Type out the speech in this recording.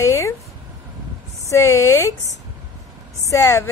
6, 7.